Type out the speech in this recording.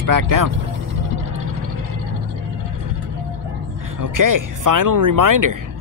Back down. Okay, final reminder.